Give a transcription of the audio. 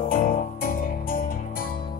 (no speech)